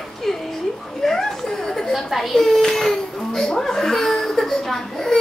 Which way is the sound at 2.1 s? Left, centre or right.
Centre.